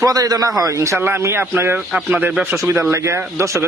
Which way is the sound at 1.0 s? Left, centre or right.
Right.